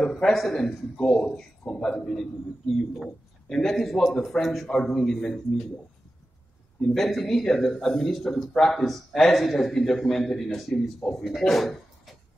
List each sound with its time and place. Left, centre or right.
0.0 s a man's voice: centre
2.7 s a man's voice: centre
6.9 s a man's voice: centre